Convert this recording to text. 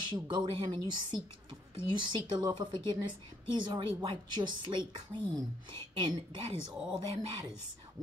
You go to him and you seek the Lord for forgiveness, he's already wiped your slate clean. And that is all that matters.